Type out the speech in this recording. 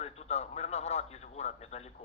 Тут Мирноград есть город недалеко.